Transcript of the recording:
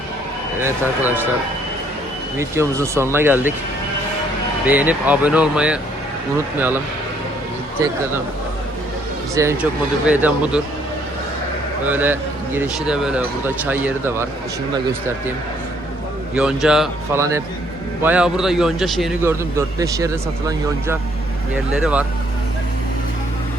Evet arkadaşlar, videomuzun sonuna geldik. Beğenip abone olmayı unutmayalım. Tekrardan bizi en çok motive eden budur. Böyle girişi de böyle, burada çay yeri de var. Dışını da göstereyim. Yonca falan hep bayağı burada yonca şeyini gördüm. 4-5 yerde satılan yonca yerleri var.